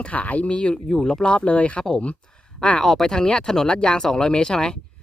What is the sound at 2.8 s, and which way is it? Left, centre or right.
Speech, centre.